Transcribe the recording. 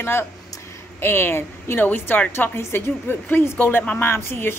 Up. And, you know, we started talking. He said, you please go let my mom see your